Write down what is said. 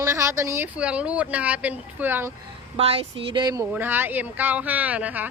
นะคะ ตัวนี้เฟืองรูดนะคะ เป็นเฟืองบายสีเดยหมูนะคะ M95 นะคะ